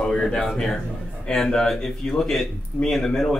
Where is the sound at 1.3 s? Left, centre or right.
Centre.